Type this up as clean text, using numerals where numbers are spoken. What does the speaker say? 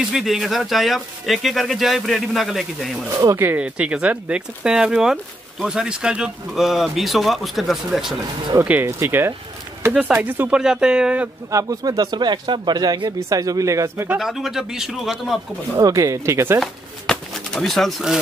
भी देंगे सर, चाहे आप एक एक करके चाहे रेडी बना कर लेके जाए हमारे। ओके ठीक है सर, देख सकते हैं एवरीवन। तो सर इसका जो 20 होगा उसके 10 रुपये एक्स्ट्रा लगेगा। ओके ठीक है, तो जो साइजेस ऊपर जाते हैं आपको उसमें 10 रुपये एक्स्ट्रा बढ़ जाएंगे, 20 साइज जो भी लेगा इसमें। बता दूंगा जब 20 शुरू होगा तो मैं आपको बता दूंगा। ओके ठीक है सर। अभी साल।